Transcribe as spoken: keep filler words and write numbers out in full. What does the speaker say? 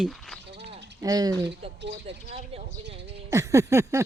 เพราะว่า เออ แต่กลัวแต่เช้าไม่ได้ออกไปไหนเลย